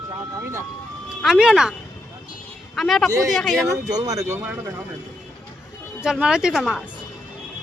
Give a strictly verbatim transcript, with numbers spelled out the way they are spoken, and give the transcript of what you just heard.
আমি না। আমিও না, আমি আর পাপ্পু দিয়ে খাই না। জল মারে, জল মারাটা দেখাও না। জল মারাইতে ফেমাস।